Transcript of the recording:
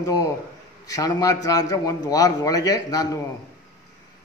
ಒಂದು ಕ್ಷಣ ಮಾತ್ರ ಅಂದರೆ ಒಂದು ವಾರದೊಳಗೆ ನಾನು.